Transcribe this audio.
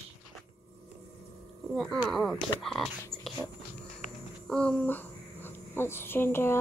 Oh, a little cute hat. That's cute. Let's change her.